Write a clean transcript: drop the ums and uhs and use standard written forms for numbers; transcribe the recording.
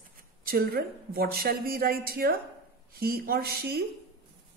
Children, what shall we write here? He or she?